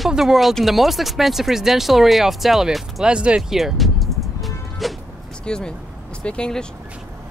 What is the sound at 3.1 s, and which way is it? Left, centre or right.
Speech, centre.